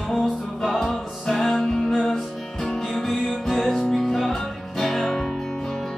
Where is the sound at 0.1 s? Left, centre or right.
Centre.